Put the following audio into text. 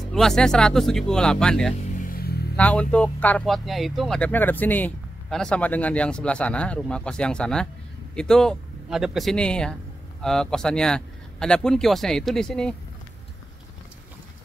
Luasnya 178 ya. Nah, untuk carportnya itu ngadepnya ngadep sini. Karena sama dengan yang sebelah sana, rumah kos yang sana, itu ngadep ke sini ya, kosannya. Adapun kiosnya itu di sini.